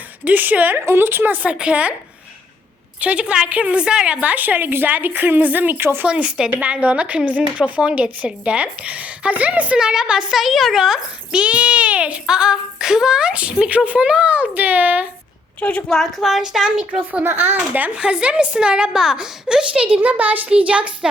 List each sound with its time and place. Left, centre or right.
0.3 s a woman's voice: right
0.9 s a woman's voice: right
1.5 s a woman's voice: right
3.0 s a woman's voice: right
6.1 s a woman's voice: right
9.7 s a child's voice: centre
10.3 s a child's voice: centre; by 15.0 s right
15.9 s speech: centre
16.2 s a child's voice: centre
16.9 s a woman's voice: right
17.2 s a woman's voice: right
17.9 s a woman's voice: right
20.0 s a woman's voice: right
20.5 s a woman's voice: right